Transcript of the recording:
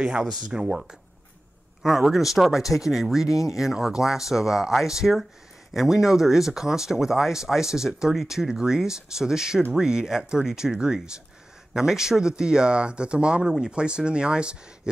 You how this is going to work. All right, we're going to start by taking a reading in our glass of ice here. And we know there is a constant with ice. Ice is at 32 degrees, so this should read at 32 degrees. Now make sure that the thermometer, when you place it in the ice,